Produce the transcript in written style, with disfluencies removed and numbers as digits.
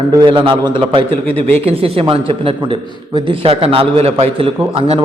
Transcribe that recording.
2400 పైచిలుకు. ఇది వేకెన్సీసే మనం చెప్పినటువంటి. విద్యుత్ శాఖ 4000 పైచిలుకు, అంగన్వాడీ.